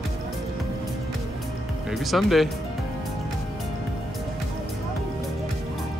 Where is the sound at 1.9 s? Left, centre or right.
Centre.